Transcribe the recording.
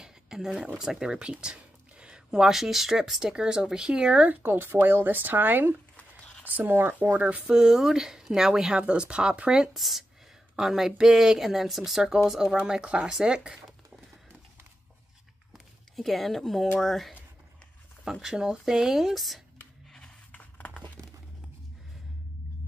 And then it looks like they repeat. Washi strip stickers over here, gold foil this time. Some more order food. Now we have those paw prints on my big, and then some circles over on my classic. Again, more functional things.